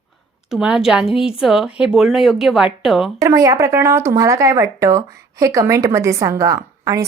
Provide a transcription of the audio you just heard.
तुम्हाला जान्हवीचं हे बोलणं योग्य वाटतं? तर मग या प्रकरणावर तुम्हाला काय वाटतं हे कमेंटमध्ये सांगा आणि.